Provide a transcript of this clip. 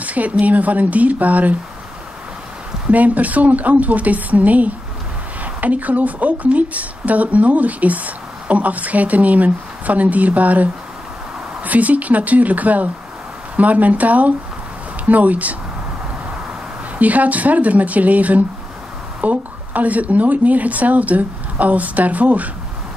Afscheid nemen van een dierbare? Mijn persoonlijk antwoord is nee. En ik geloof ook niet dat het nodig is om afscheid te nemen van een dierbare. Fysiek natuurlijk wel, maar mentaal nooit. Je gaat verder met je leven, ook al is het nooit meer hetzelfde als daarvoor.